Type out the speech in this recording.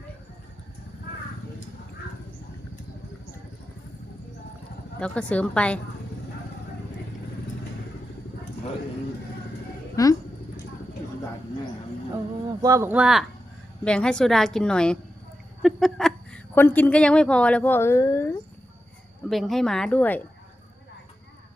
เราก็เสริมไป หืม โอ้พ่อบอกว่า แบ่งให้โซดากินหน่อย คนกินก็ยังไม่พอเลยพ่อเออ แบ่งให้หมาด้วย